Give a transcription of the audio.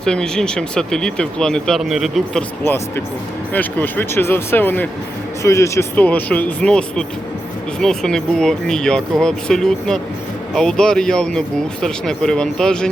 Це, між іншим, сателіти в планетарний редуктор з пластику. Я ж кажу, швидше за все, вони, судячи з того, що знос тут, зносу не було ніякого абсолютно, а удар явно був, страшне перевантаження.